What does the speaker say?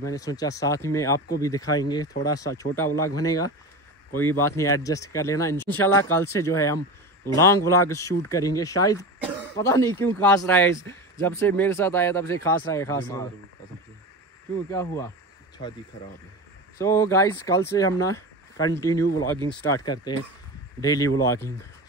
मैंने सोचा साथ में आपको भी दिखाएंगे, थोड़ा सा छोटा व्लॉग बनेगा, कोई बात नहीं, एडजस्ट कर लेना। इंशाल्लाह कल से जो है हम long vlog shoot करेंगे। शायद पता नहीं क्यों खांस रहा है, जब से मेरे साथ आया तब से खांस रहा है, खांस रहा है। क्यों, क्या हुआ? छाती खराब है। सो गाइस कल से हम ना continue vlogging start करते हैं, डेली व्लॉगिंग।